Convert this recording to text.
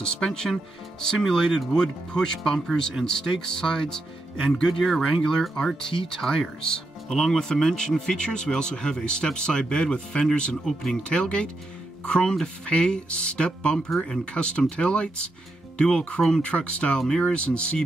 Suspension, simulated wood push bumpers and stake sides, and Goodyear Wrangler RT tires. Along with the mentioned features, we also have a step side bed with fenders and opening tailgate, chromed Fay step bumper and custom taillights, dual chrome truck style mirrors and